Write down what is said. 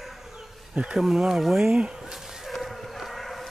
They're coming my way.